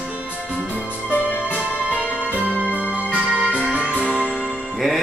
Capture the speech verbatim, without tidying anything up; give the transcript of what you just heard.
(no speech)